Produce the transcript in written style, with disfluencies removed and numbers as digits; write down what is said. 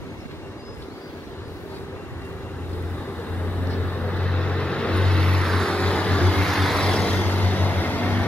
(no speech)